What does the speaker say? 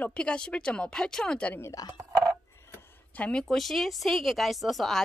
높이가 11.5, 8,000원짜리입니다. 장미꽃이 3개가 있어서.